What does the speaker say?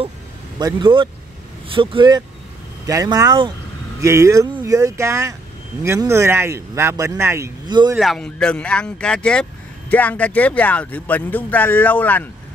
Bệnh gút, xuất huyết, chảy máu, dị ứng với cá. Những người này và bệnh này vui lòng đừng ăn cá chép, chứ ăn cá chép vào thì bệnh chúng ta lâu lành.